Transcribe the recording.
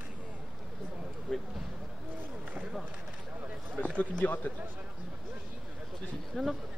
Oui. C'est toi qui le diras peut-être. Non, non.